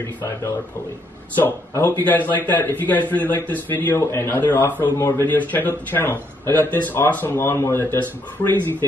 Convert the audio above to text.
$35 pulley. So I hope you guys like that. If you guys really like this video and other off-road more videos, check out the channel. I got this awesome lawnmower that does some crazy things.